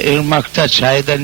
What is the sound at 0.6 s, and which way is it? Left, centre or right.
Speech, left.